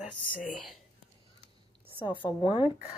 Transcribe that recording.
Let's see. So for 1